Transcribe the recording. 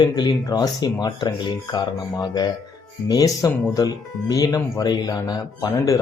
கிரகங்களின் ராசி மாற்றங்களின் காரணமாக மேசம் முதல் மீனம் வரையிலான 12.